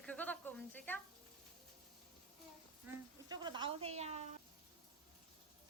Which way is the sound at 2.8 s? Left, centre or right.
Centre.